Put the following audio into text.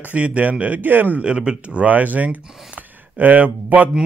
Then again a little bit rising. But